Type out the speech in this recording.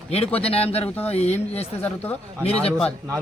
ఏడుకోతే న్యాయం జరుగుతుందో, ఏం చేస్తే జరుగుతుందో మీరే చెప్పాలి.